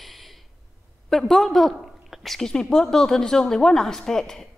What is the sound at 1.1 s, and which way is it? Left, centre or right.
A woman's voice, centre.